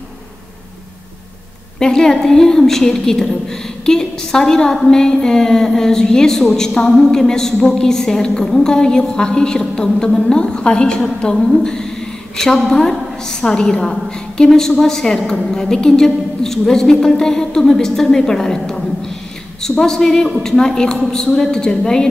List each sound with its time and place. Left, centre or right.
1.8 s a woman's voice: centre